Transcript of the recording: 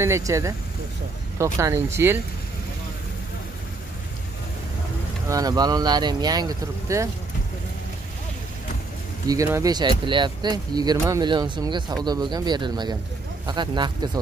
Necha edi? 90-yil. Mana balonlari ham yangi turibdi. 25 aytilyapti. 20 million so'mga savdo bo'lgan, berilmagan. Faqat naqdga.